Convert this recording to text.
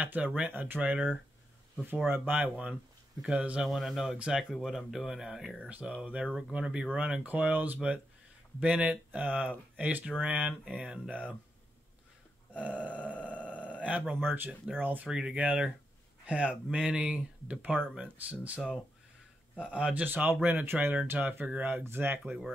To rent a trailer before I buy one because I want to know exactly what I'm doing out here. So they're going to be running coils, but Bennett, Ace Duran, and Admiral Merchant, they're all three together, have many departments. And so I'll rent a trailer until I figure out exactly where